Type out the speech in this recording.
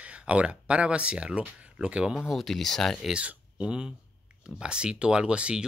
Ahora, para vaciarlo, lo que vamos a utilizar es un vasito o algo así.